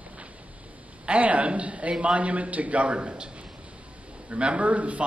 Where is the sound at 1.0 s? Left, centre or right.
Right.